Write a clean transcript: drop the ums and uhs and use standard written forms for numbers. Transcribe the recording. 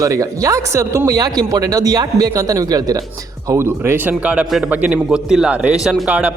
ಈಗ ಯಾಕೆ ಸರ್ ತುಂಬ ಯಾಕೆ ಇಂಪಾರ್ಟೆಂಟ್, ಅದು ಯಾಕೆ ಬೇಕಂತ ನೀವು ಕೇಳ್ತೀರಾ. ಹೌದು, ration card update ಬಗ್ಗೆ ನಿಮ್ಗೆ ಗೊತ್ತಿಲ್ಲ. Ration card.